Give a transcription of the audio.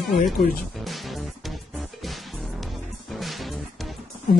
Recorde. O